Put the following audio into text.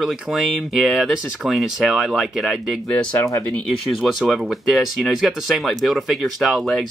Really clean. Yeah, this is clean as hell. I like it. I dig this. I don't have any issues whatsoever with this. You know, he's got the same, like, Build-A-Figure style legs.